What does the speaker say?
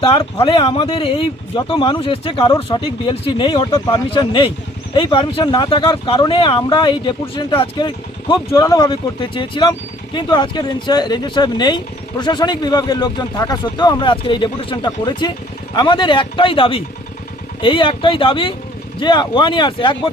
তার ফলে আমাদের এই যত মানুষ এসছে কারোর সঠিক বিএলসি নেই, অর্থাৎ পারমিশন নেই। এই পারমিশন না থাকার কারণে আমরা এই ডেপুটেশনটা আজকে খুব জোরালোভাবে করতে চেয়েছিলাম, কিন্তু আজকে রেঞ্জার সাহেব নেই, প্রশাসনিক বিভাগের লোকজন থাকা সত্ত্বেও আমরা আজকের এই ডেপুটেশনটা করেছি। আমাদের একটাই দাবি, এই একটাই দাবি যে 1 ইয়ার্স, এক বছর।